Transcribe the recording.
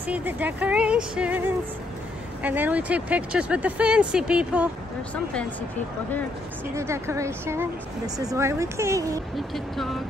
See the decorations. And then we take pictures with the fancy people. There's some fancy people here. See the decorations? This is why we came. We TikTok.